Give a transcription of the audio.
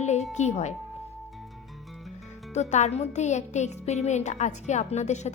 কি হয়। তো তার মধ্যেই একটা এক্সপেরিমেন্ট আজকে আপনাদের সাথে।